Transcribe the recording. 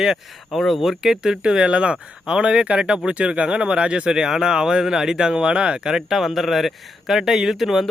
அவனோட ஒர்க்கே திருட்டு வேலை தான். அவனவே கரெக்டாக பிடிச்சிருக்காங்க நம்ம ராஜேஸ்வரி. ஆனால் அவன் எதுன்னு அடி தாங்குவானா? கரெக்டாக வந்துடுறாரு. கரெக்டாக இழுத்துன்னு வந்து.